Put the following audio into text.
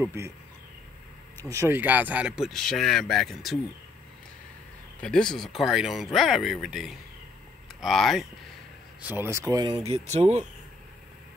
Bit. I'll show you guys how to put the shine back into it. Cause this is a car you don't drive every day. Alright, so let's go ahead and get to it.